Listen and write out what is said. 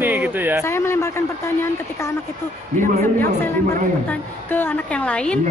Gitu ya. Saya melemparkan pertanyaan ketika anak itu tidak bisa menjawab, saya lempar ke anak yang lain.